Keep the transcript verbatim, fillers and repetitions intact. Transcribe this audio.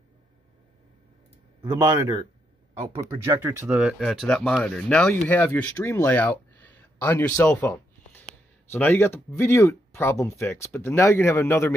The monitor, output projector to the uh, to that monitor. Now you have your stream layout on your cell phone. So now you got the video problem fixed, but then now you're gonna have another